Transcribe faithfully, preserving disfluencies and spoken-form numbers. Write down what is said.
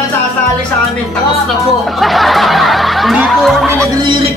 Sasali sa amin, tapos na po. Hindi po kami nagre.